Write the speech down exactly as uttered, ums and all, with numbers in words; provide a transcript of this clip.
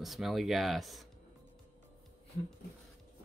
Smelly gas.